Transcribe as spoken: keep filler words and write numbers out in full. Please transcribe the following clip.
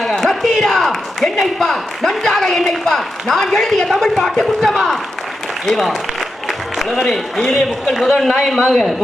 நக்கீரா, என்னைப்பார், நன்றாக என்னைப்பார். நான் எழுதிய தமிழ் பாட்டு குற்றமா? தேவா, புலவரே, நீரே முக்கள் முதல் நாயன்மாக.